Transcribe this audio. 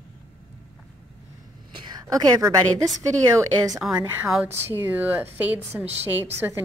Okay everybody, this video is on how to fade some shapes with an